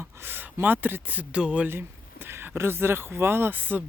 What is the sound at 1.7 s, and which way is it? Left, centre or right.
Speech, right.